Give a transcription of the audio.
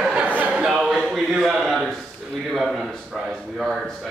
No, we do have another surprise. We are expecting.